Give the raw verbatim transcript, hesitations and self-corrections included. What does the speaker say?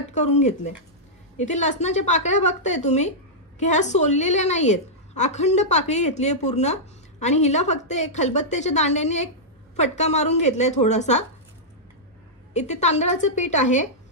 करून घेतले. इथे लसणाच्या पाकळ्या बघताय तुम्ही की ह्या सोललेल्या नाहीयेत, अखंड पाकळी घेतली आहे पूर्ण आणि हिला फक्त एक खलबत्त्याच्या दांड्याने एक फटका मारून घेतलाय थोडासा. इथे तांदळाचं पीठ आहे.